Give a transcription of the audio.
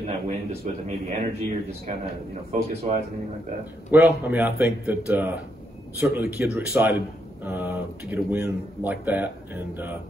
That win, just with maybe energy or just kind of, focus-wise, anything like that? Well, I mean, I think that certainly the kids were excited to get a win like that, and